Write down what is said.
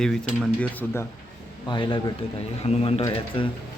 देवीचं मंदिरसुद्धा पाहायला भेटत आहे. हनुमानरायाचं.